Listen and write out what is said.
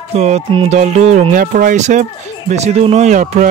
তো দলটো ৰঙিয়াৰ পৰা আহিছে, বেছি দূৰ নহয় ইয়াৰ পৰা।